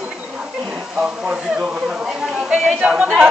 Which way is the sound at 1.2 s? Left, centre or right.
Centre.